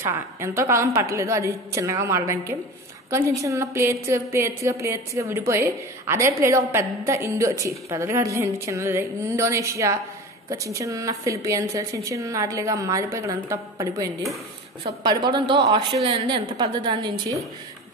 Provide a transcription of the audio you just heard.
ఎంతో కాలం పట్టలేదు అది చిన్నగా మారడానికి. కొంచెం చిన్న ప్లేట్స్గా ప్లేట్స్గా ప్లేట్స్గా విడిపోయి అదే ప్లేట్ ఒక పెద్ద పెద్దది కాదులేండి, చిన్నదే ఇండోనేషియా, ఇంకా చిన్న చిన్న ఫిలిపియన్స్, చిన్న చిన్న వాటిగా మారిపోయి ఇక్కడ అంతా పడిపోయింది. సో పడిపోవడంతో ఆస్ట్రేలియా అనేది ఎంత పెద్ద దాని నుంచి.